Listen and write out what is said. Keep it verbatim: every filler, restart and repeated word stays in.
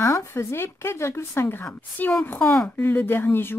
un faisait quatre virgule cinq grammes. Si on prend le dernier jour,